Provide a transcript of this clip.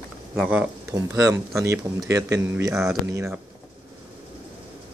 เราก็ผมเพิ่มตอนนี้ผม test เป็น VR ตัวนี้นะครับ